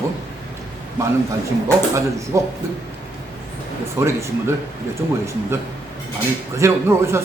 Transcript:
많은 관심으로 가져주시고 서울에 계신 분들, 그리고 전국에 계신 분들 많이 그대로 놀러 오셔서.